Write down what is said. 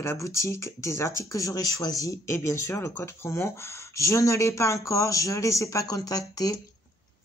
La boutique, des articles que j'aurais choisis et bien sûr le code promo. Je ne l'ai pas encore, je ne les ai pas contactés.